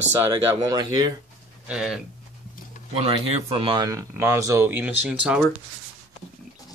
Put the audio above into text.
Side, I got one right here and one right here for my mom's old eMachine tower.